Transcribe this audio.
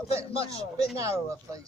A bit narrower, please.